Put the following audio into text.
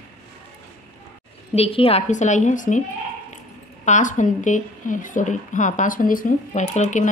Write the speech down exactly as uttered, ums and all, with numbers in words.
देखिए आठवीं सिलाई है, इसमें पांच फंदे, सॉरी हाँ पांच फंदे इसमें वाइट कलर के बनाए।